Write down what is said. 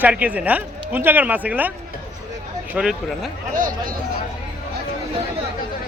4 KG না? কোন জায়গার মাছ এগুলা? শরীয়তপুরে না?